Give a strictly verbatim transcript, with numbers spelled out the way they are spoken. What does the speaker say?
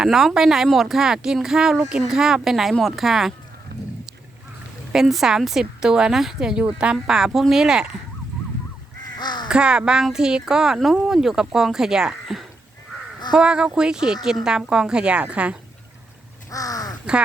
น้องไปไหนหมดค่ะ กินข้าวลูกกินข้าวไปไหนหมดค่ะ เป็นสามสิบตัวนะ จะอยู่ตามป่าพวกนี้แหละ ค่ะ บางทีก็นู่นอยู่กับกองขยะ เพราะว่าเขาคุยขี่กินตามกองขยะค่ะ ค่ะ